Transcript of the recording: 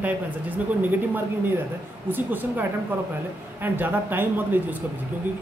Type answer जिसमें कोई negative marking नहीं रहता है, उसी क्वेश्चन का अटेम्प्ट करो पहले, एंड ज़्यादा टाइम मत लीजिए उसके पीछे, क्योंकि।